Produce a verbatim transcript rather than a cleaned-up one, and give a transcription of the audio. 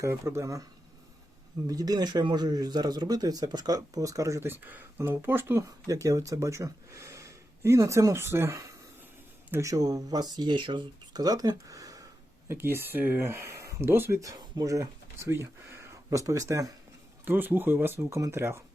Проблема. Єдине, що я можу зараз зробити, це пошка- поскаржитись на Нову пошту, як я це бачу. І на цьому все. Якщо у вас є що сказати, якийсь е, досвід, може, свій розповісте, то слухаю вас у коментарях.